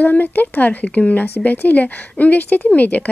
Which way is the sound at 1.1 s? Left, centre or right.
Left.